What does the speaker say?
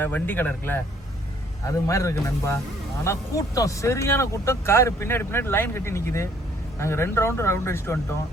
வண்டி கடை இருக்குல்ல, அது மாதிரி இருக்கு நண்பா. ஆனால் கூட்டம் சரியான கூட்டம். காரு பின்னாடி பின்னாடி லைன் கட்டி நிற்கிது. நாங்கள் 2 ரவுண்டு ரவுண்ட் அடிச்சுட்டு வந்துட்டோம்.